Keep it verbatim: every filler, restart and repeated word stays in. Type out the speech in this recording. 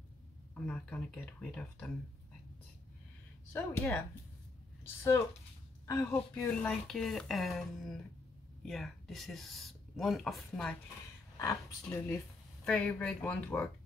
I'm not gonna get rid of them. So yeah, so I hope you like it, and yeah, this is one of my absolutely favorite Wonderwork.